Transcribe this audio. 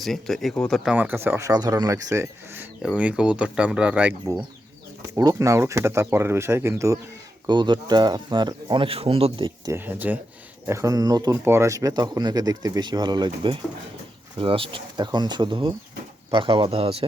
তো এই কবুতরটা আমার কাছে অসাধারণ লাগছে এবং এই কবুতরটা আমরা রাখবো, উড়ুক না উড়ুক সেটা তারপরের বিষয়, কিন্তু কবুতরটা আপনার অনেক সুন্দর দেখতে। যে এখন নতুন পর আসবে তখন একে দেখতে বেশি ভালো লাগবে। জাস্ট এখন শুধু পাখা বাঁধা আছে।